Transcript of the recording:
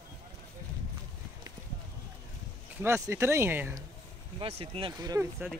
बस इतना ही है यहाँ, बस इतना पूरा।